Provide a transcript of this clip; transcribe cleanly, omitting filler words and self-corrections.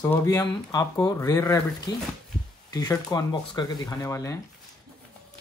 तो अभी हम आपको रेयर रैबिट की टी शर्ट को अनबॉक्स करके दिखाने वाले हैं।